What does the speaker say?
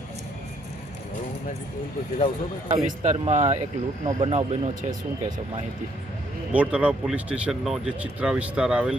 આ વિસ્તારમાં એક લૂંટનો બનાવ બન્યો છે, શું કહેશો માહિતી? બોરતળાવ પોલીસ સ્ટેશનનો જે ચિત્રા વિસ્તાર આવેલ.